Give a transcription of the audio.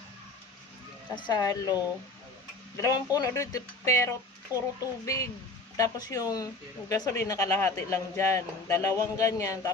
Kasalo. Dalawang puno dito, pero puro tubig. Tapos yung gasolina kalahati lang dyan. Dalawang ganyan.